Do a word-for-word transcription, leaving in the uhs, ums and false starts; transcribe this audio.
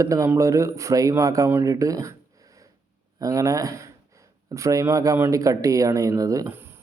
എന്നിട്ട് നമ്മളൊരു ഫ്രെയിമാക്കാൻ വേണ്ടിയിട്ട് അങ്ങനെ ഫ്രെയിമാക്കാൻ വേണ്ടി കട്ട് ചെയ്യുകയാണ് ചെയ്യുന്നത്.